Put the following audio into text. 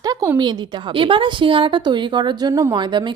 কমিয়ে দিতে হবে। এবারে সিঙ্গারাটা তৈরি করার জন্য ময়দা।